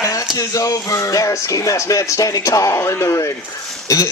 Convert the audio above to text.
Match is over. There's Ski Mask Man standing tall in the ring.